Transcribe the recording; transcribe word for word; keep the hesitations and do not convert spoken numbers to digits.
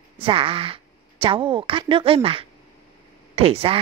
Dạ, cháu khát nước ấy mà. Thì ra.